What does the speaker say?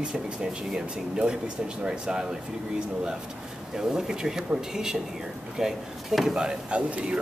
Hip extension, again, I'm seeing no hip extension on the right side, only a few degrees on the left. Now we look at your hip rotation here, okay? Think about it. I looked at your